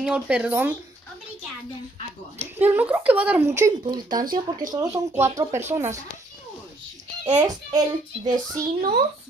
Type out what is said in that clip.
Perdón. Pero no creo que va a dar mucha importancia porque solo son cuatro personas. Es el vecino.